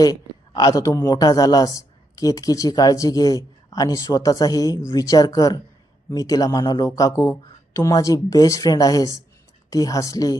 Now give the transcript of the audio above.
आता तू मोठा झालास, केतकीची काळजी घे आणि स्वतःचाही विचार कर. मी तिला म्हणालो, काकू, तू माझी बेस्ट फ्रेंड आहेस. ती हसली.